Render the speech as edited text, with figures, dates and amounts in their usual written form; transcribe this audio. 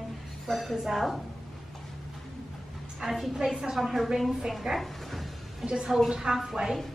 For Crizelle. And if you place that on her ring finger and just hold it halfway.